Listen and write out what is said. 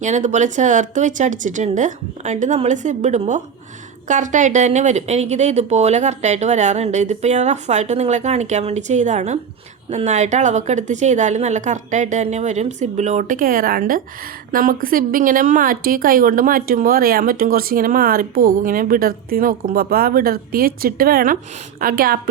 ഞാനിതുപോലെ ചേർത്ത് വെച്ച് അടിച്ചിട്ടുണ്ട്. എന്നിട്ട് നമ്മൾ സിബ് ഇടുമ്പോൾ കറക്റ്റായിട്ട് തന്നെ വരും. എനിക്കിത് ഇതുപോലെ കറക്റ്റായിട്ട് വരാറുണ്ട്. ഇതിപ്പോൾ ഞാൻ റഫായിട്ട് നിങ്ങളെ കാണിക്കാൻ വേണ്ടി ചെയ്തതാണ്. നന്നായിട്ട് അളവൊക്കെ എടുത്ത് ചെയ്താൽ നല്ല കറക്റ്റായിട്ട് തന്നെ വരും. സിബിലോട്ട് കയറാണ്ട് നമുക്ക് സിബ് ഇങ്ങനെ മാറ്റി കൈകൊണ്ട് മാറ്റുമ്പോൾ അറിയാൻ പറ്റും, കുറച്ചിങ്ങനെ മാറിപ്പോകും ഇങ്ങനെ വിടർത്തി നോക്കുമ്പോൾ. അപ്പോൾ ആ വിടർത്തി വെച്ചിട്ട് വേണം ആ ഗ്യാപ്പിൽ.